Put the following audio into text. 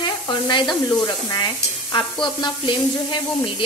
है और ना एकदम लो रखना है। आपको अपना फ्लेम जो है वो मीडियम।